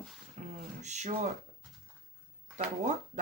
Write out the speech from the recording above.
що Таро.